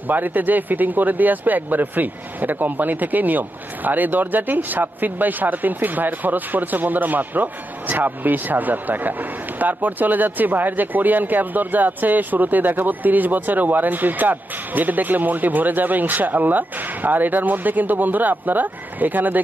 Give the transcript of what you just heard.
বাড়িতে যেয়ে ফিটিং করে দিয়ে আসবে একবারে ফ্রি, এটা কোম্পানি থেকেই নিয়ম। আর এই দরজাটি 7 feet by 3.5 fit, ভাইয়ের খরচ পড়েছে বন্ধুরা মাত্র 26,000 টাকা। তারপর চলে যাচ্ছি ভাইয়ের যে কোরিয়ান ক্যাপস দরজা আছে, শুরুতেই দেখাবো 30 বছরের ওয়ারেন্টির কার্ড, যেটি দেখলে মনটি ভরে যাবে ইনশাআল্লাহ। আর এটার মধ্যে কিন্তু বন্ধুরা আপনারা এখানে